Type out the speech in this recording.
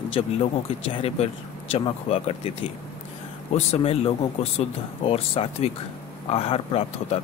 जब लोगों के चेहरे पर चमक हुआ करती थी। उस समय लोगों को शुद्ध और सात्विक आहार प्राप्त होता।